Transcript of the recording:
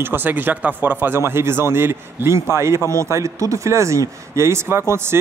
Gente consegue, já que tá fora, fazer uma revisão nele, limpar ele pra montar ele tudo filezinho. E é isso que vai acontecer.